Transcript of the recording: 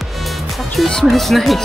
Actually smells nice.